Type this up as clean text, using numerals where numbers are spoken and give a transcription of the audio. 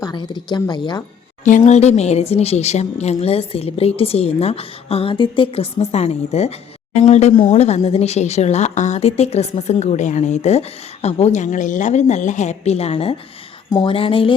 പറയാതിരിക്കാൻ വയ്യ. ഞങ്ങളുടെ മാരേജിന് ശേഷം ഞങ്ങൾ സെലിബ്രേറ്റ് ചെയ്യുന്ന ആദ്യത്തെ ക്രിസ്മസാണ് ഇത്. ഞങ്ങളുടെ മോള് വന്നതിന് ശേഷമുള്ള ആദ്യത്തെ ക്രിസ്മസും കൂടെയാണ് ഇത്. അപ്പോൾ ഞങ്ങളെല്ലാവരും നല്ല ഹാപ്പിയിലാണ്. മോനാണെങ്കിൽ.